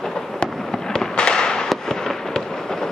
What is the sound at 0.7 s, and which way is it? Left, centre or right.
Fireworks, centre.